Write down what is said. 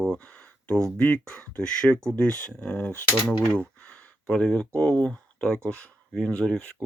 То в бік, то ще кудись. Встановив перевіркову, також вінзорівську.